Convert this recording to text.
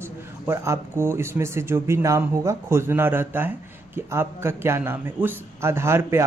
और आपको इसमें से जो भी नाम होगा खोजना रहता है कि आपका क्या नाम है, उस आधार पे।